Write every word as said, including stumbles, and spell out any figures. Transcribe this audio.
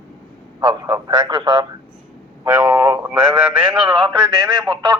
Sir sir thank you sir. మేము నేను నేను రాత్రి నేనే మొత్తం.